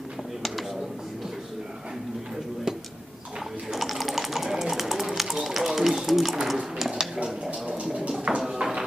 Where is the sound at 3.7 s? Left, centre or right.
Centre.